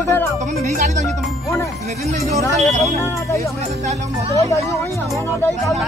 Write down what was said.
तुमने नहीं गाली दी तुम्हें। कौन है? लेकिन नहीं जो ना, ना, ना, तो वही हमें ना दई।